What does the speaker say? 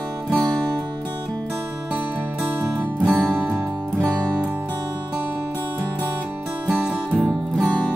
(no speech)